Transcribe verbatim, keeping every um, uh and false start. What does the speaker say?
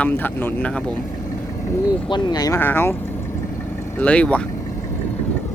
ำถนนนะครับผม อู้คนไงมาหาเขา เลยวะ